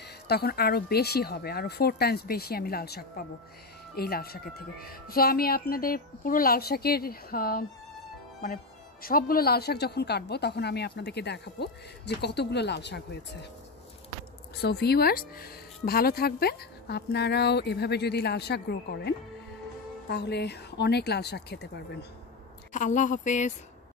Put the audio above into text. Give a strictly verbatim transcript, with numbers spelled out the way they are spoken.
তখন আরও বেশি হবে, আরও ফোর টাইমস বেশি আমি লাল শাক পাবো এই লাল শাকের থেকে। সো আমি আপনাদের পুরো লাল শাকের মানে সবগুলো লাল শাক যখন কাটবো তখন আমি আপনাদেরকে দেখাবো যে কতগুলো লাল শাক হয়েছে। সো ভিউয়ার্স, ভালো থাকবেন। আপনারাও এভাবে যদি লাল শাক গ্রো করেন তাহলে অনেক লাল শাক খেতে পারবেন। আল্লাহ হাফেজ।